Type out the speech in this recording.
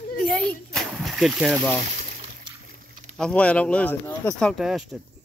Good cannonball. That's why I don't lose it. Let's talk to Ashton.